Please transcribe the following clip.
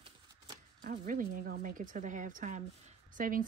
I really ain't gonna make it to the halftime. Saving.